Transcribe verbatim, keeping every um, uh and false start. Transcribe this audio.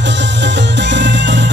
(no speech)